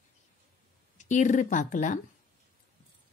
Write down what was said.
இரு பார்க்கலாம்.